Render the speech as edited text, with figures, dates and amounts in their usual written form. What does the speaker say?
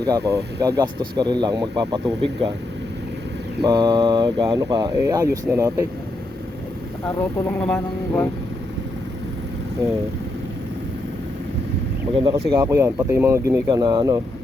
Kako, gagastos ka rin lang, magpapatubig ka, mag ano ka, eh ayos na natin. Saka roto lang naman ang Eh. Maganda kasi kako yan, pati yung mga ginika na ano.